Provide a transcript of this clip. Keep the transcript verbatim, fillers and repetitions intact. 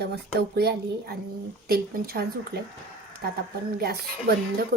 मस्त उकळी आली आणि तेल पण छान सुटलं आहे. तर आता आपण गॅस बंद करू.